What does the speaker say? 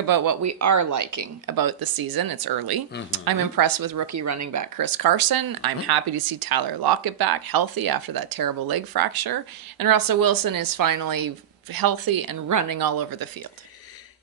About what we are liking about the season. It's early. I'm impressed with rookie running back Chris Carson. I'm happy to see Tyler Lockett back healthy after that terrible leg fracture. And Russell Wilson is finally healthy and running all over the field.